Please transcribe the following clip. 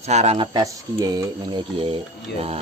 Cara ngetes kiye ning kiye. Nah.